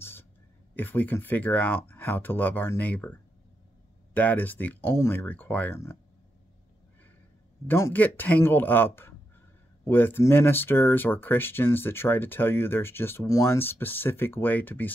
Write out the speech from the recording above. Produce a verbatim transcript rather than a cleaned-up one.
If we can figure out how to love our neighbor. That is the only requirement. Don't get tangled up with ministers or Christians that try to tell you there's just one specific way to be